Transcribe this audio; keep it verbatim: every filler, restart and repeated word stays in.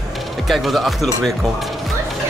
En kijk wat er achter nog weer komt.